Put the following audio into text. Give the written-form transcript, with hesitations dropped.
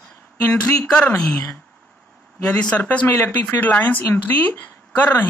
Entry कर रही हैं, यदि सरफेस में electric field lines entry कर रही।